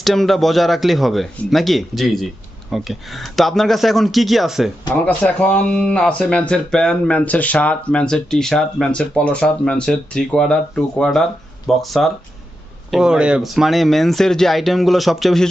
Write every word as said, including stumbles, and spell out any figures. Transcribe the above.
সিস্টেমটা বজায় রাখলেই হবে নাকি? জি জি। ওকে, তো আপনার কাছে এখন কি কি আছে? আমার কাছে এখন আছে ম্যান্সের প্যান্ট, ম্যান্সের শার্ট, ম্যান্সের টি শার্ট, ম্যান্সের পলো shirt, ম্যান্সের three quarter, two quarter, boxer. ওরে, মানে মেন্সের যে আইটেমগুলো সবচেয়ে বেশি।